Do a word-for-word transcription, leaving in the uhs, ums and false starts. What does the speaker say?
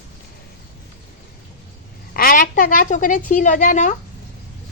আর একটা গাছ ওখানে ছিল জানো।